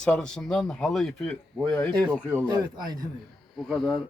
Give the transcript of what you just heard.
Sarısından halı ipi boyayıp dokuyorlar. Evet, aynen öyle. Bu kadar.